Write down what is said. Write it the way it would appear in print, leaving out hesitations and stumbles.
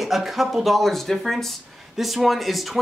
A couple dollars difference. This one is